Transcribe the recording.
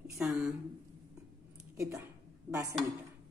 Isang, ito, baso nito.